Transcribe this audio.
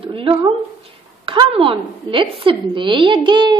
تقول لهم come on let's play a game.